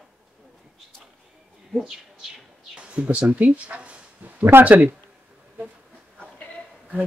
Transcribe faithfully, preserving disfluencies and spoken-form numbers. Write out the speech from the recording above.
बसंती, तू कहाँ चली?